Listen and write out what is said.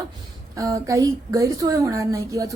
काही गैरसोय होणार नाही किंवा.